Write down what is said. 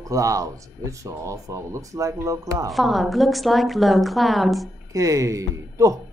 Clouds. 그렇죠. Fog looks like low clouds. Fog looks like low clouds. 오케이. 또.